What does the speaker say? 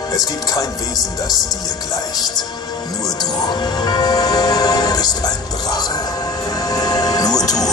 Es gibt kein Wesen, das dir gleicht. Nur du bist ein Drache. Nur du.